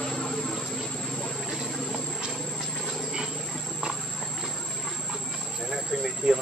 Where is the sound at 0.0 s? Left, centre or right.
Centre.